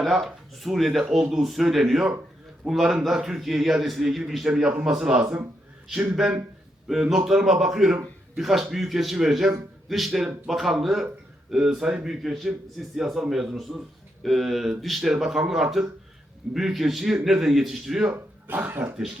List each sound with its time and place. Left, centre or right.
0.0 s a man's voice: centre
18.1 s speech: right